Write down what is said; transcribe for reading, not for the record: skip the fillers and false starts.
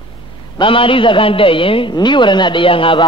သမာဓိစခန်းတက်ရင် နိဝရဏတရား၅ပါး။